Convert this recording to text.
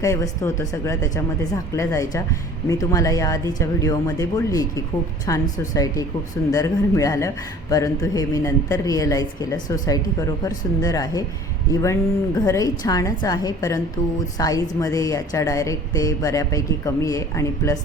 काही वस्तू होतं सगळं त्याच्यामध्ये झाकल्या जायच्या. मी तुम्हाला या आधीच्या व्हिडिओमध्ये बोलली की खूप छान सोसायटी, खूप सुंदर घर मिळालं, परंतु हे मी नंतर रिअलाईज केलं, सोसायटी खरोखर सुंदर आहे. इवन घरही छानच आहे, परंतु साईजमध्ये याच्या डायरेक्ट ते बऱ्यापैकी कमी आहे आणि प्लस.